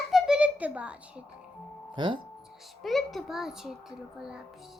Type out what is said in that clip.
Benim de bağ. He? Benim de bağ.